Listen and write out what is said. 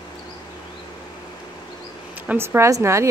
I'm surprised Nadia